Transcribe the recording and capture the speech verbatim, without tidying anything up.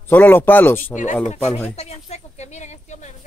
Solo a los palos, a, lo, a los palos ahí. Está bien seco, que miren este hombre.